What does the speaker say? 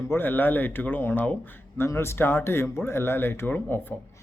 എല്ലാ ലൈറ്റുകളും ഓണാവും. നിങ്ങൾ സ്റ്റാർട്ട് ചെയ്യുമ്പോൾ എല്ലാ ലൈറ്റുകളും ഓഫാവും.